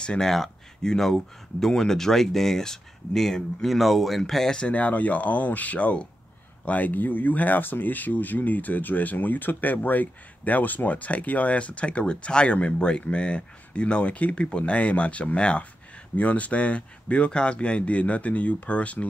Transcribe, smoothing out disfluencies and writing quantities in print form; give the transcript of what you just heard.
Out, you know, doing the Drake dance, then, you know, and passing out on your own show. Like, you have some issues you need to address. And when you took that break, that was smart. Take your ass to take a retirement break, man. You know, and keep people's name out your mouth. You understand? Bill Cosby ain't did nothing to you personally.